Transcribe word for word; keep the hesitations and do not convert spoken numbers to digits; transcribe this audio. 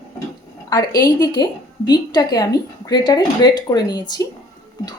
আর এই দিকে বিটটাকে আমি গ্রেটারে গ্রেট করে নিয়েছি।